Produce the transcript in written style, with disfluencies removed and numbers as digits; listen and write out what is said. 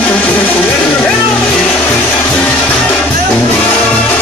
(no speech)